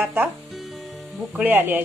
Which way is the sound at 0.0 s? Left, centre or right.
Centre.